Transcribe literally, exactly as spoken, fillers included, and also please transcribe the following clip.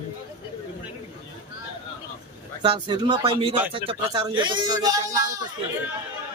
Sir, షర్మిలపై మీరు అసత్య ప్రచారం చేస్తున్నారు ఆరోపిస్తున్నారు.